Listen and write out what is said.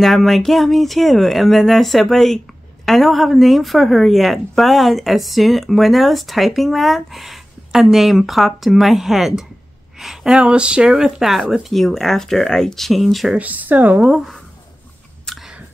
I'm like, yeah, me too. And then I said, but I don't have a name for her yet. But when I was typing that, a name popped in my head. And I will share with that with you after I change her. So